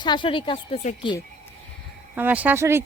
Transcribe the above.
শাশুড়ি কাচতেছে কি? আমার শাশুড়ি।